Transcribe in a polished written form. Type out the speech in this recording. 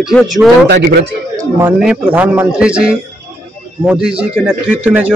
देखिए, जो जनता के प्रति माननीय प्रधानमंत्री जी मोदी जी के नेतृत्व में जो।